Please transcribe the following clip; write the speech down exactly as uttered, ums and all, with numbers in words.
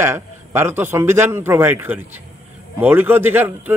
ଭାରତ ସମ୍ବିଧାନ ପ୍ରୋଭାଇଡ଼ କରିଛି। ମୌଳିକ ଅଧିକାର।